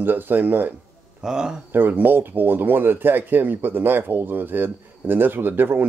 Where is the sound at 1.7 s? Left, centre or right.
Right.